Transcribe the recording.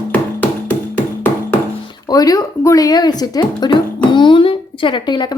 ഒരു ഗുളിക വെച്ചിട്ട് ഒരു 3 ചിരട്ടയിലൊക്കെ.